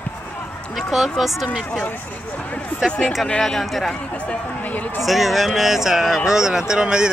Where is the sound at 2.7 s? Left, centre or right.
Left.